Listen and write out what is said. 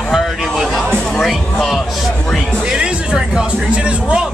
Heard it was a drink called Screech. It is a drink called Screech. It is rum.